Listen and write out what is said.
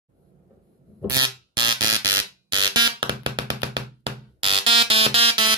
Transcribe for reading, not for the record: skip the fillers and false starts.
(no speech)